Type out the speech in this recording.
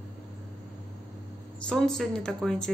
Сон сегодня такой интересный.